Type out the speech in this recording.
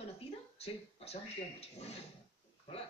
¿Conocido? Sí, pasamos la noche. Hola.